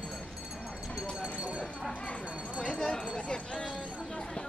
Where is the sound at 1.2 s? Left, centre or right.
Right.